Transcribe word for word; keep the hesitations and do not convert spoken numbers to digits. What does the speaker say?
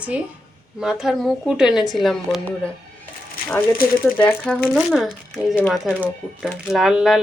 মাথার মুকুট এনেছিলাম বন্ধুরা, আগে থেকে তো দেখা হলো না। এই যে মাথার মুকুটটা লাল লাল।